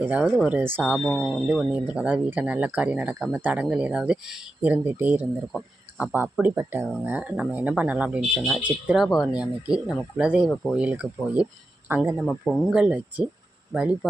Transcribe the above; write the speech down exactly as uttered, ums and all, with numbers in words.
ஏதாவது ஒரு சாபம் வந்து ஒன்று இருந்திருக்கும். அதாவது வீட்டில் நல்ல காரியம் நடக்காமல் தடங்கல் ஏதாவது இருந்துகிட்டே இருந்திருக்கும். அப்போ அப்படிப்பட்டவங்க நம்ம என்ன பண்ணலாம் அப்படின்னு சொன்னால், சித்ரா பௌர்ணமி அன்னைக்கு நம்ம குலதெய்வ கோயிலுக்கு போய் அங்கே நம்ம பொங்கல் வச்சு வழிபாடு.